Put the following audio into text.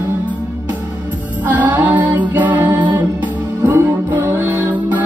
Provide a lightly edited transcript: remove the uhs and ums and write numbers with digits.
Akan ku.